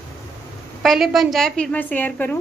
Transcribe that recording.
पहले बन जाए फिर मैं शेयर करूँ।